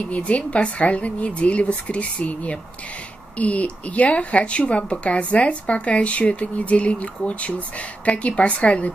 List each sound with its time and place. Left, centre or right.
0.1 s speech: left